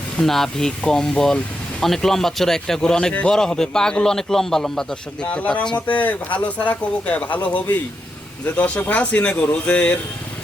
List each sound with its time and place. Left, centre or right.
0.2 s a man's voice: centre
5.3 s speech: centre